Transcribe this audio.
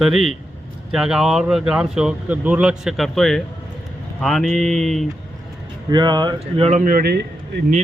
तरी त्या गावावर ग्रामसेवक दुर्लक्ष करतो आहे आणि वेळोवेळी.